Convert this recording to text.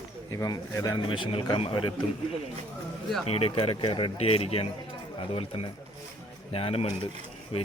ഇപ്പം ഏതാനും നിമിഷങ്ങൾക്കകം അവരെത്തും. മീഡിയക്കാരൊക്കെ റെഡി ആയിരിക്കുകയാണ്. അതുപോലെ തന്നെ ഞാനുമുണ്ട്.